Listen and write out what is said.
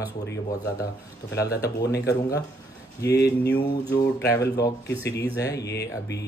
हो रही है बहुत ज़्यादा, तो फिलहाल ज़्यादा बोर नहीं करूँगा। ये न्यू जो ट्रैवल ब्लॉग की सीरीज़ है ये अभी।